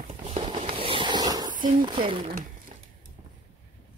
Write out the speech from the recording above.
C'est nickel.